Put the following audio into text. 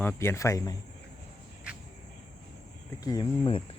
มาเปลี่ยนไฟใหม่ ตะกี้มันมืด